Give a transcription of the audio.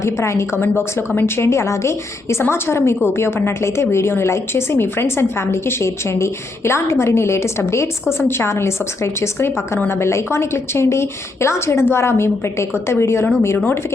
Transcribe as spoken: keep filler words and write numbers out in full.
అభిప్రాయాన్ని కామెంట్ బాక్స్లో కామెంట్ చేయండి. అలాగే ఈ సమాచారం మీకు ఉపయోగపడినట్లయితే వీడియోని లైక్ చేసి మీ ఫ్రెండ్స్ అండ్ ఫ్యామిలీకి షేర్ చేయండి. ఇలాంటి మరిన్ని లేటెస్ట్ అప్డేట్స్ కోసం ఛానల్ని సబ్స్క్రైబ్ చేసుకుని పక్కన ఉన్న బెల్ ఐకాన్ని క్లిక్ చేయండి. ఇలా చేయడం ద్వారా మేము పెట్టే కొత్త వీడియోలను మీరు నోటిఫికేషన్.